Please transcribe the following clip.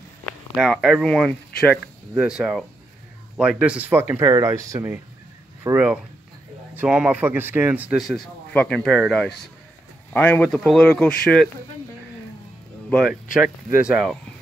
Now, everyone check this out. Like, this is fucking paradise to me. For real. To all my fucking skins, this is fucking paradise. I ain't with the political shit, but check this out.